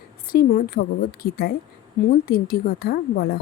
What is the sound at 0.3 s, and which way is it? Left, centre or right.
A woman's voice, left.